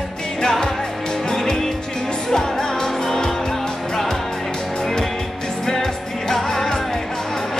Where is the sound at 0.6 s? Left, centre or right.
Left.